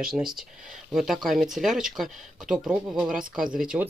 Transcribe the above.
Нежность. Вот такая мицеллярочка. Кто пробовал, рассказывайте.